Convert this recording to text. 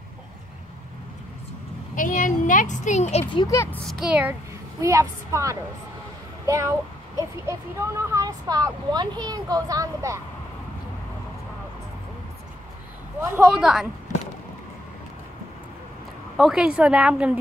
And next thing, if you get scared, we have spotters. Now, if you don't know how to spot, one hand goes on the back. Hold on. Okay, so now I'm going to